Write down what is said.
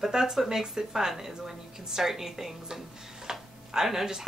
But that's what makes it fun, is when you can start new things and, I don't know, just